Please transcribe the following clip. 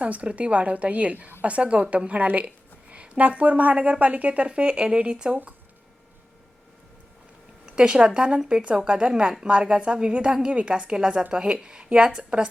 संस्कृती वाढवता येईल, असं गौतम म्हणाले. नागपूर महानगरपालिकेतर्फे LAD चौक ते श्रद्धानंद पेठ चौकादरम्यान मार्गाचा विविधांगी विकास केला जातो आहे. याच.